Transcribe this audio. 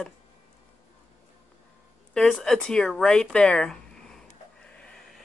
There's a tear right there.